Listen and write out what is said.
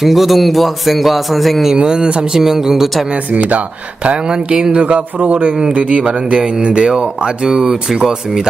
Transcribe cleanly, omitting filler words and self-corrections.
중고등부 학생과 선생님은 30명 정도 참여했습니다. 다양한 게임들과 프로그램들이 마련되어 있는데요. 아주 즐거웠습니다.